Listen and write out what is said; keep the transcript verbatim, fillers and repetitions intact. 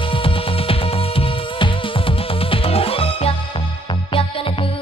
(no speech)